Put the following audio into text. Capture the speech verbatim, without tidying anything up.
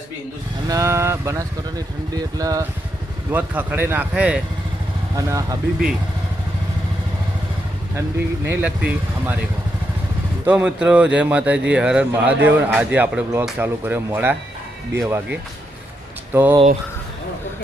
અને બનાસકાંઠાની ઠંડી એટલે દોત ખખડે નાખે અને હબીબી ઠંડી નહીં લગતી અમારે કો. તો મિત્રો, જય માતાજી, હર હર મહાદેવ. આજે આપણે બ્લોગ ચાલુ કર્યો મોડા બે વાગે. તો.